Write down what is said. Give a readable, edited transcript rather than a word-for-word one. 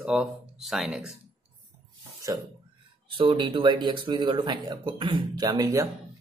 Of sine x. चलो, so d2 by dx2 is equal to finally आपको क्या मिल गया?